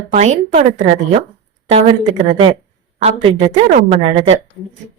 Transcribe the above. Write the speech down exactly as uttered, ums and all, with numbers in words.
பயன்படுத்துறதையும் தவிர்த்துக்கிறது அப்படின்றது ரொம்ப நல்லது.